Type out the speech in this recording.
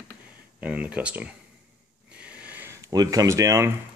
And then the custom. Lid comes down.